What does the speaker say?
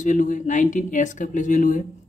Value है, 19 S का place value है।